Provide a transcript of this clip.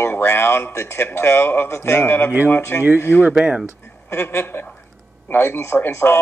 Around the tiptoe of the thing that I've been watching. You were banned. Not even for.